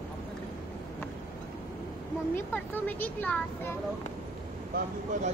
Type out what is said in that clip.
Mummy, परसों मेरी class है।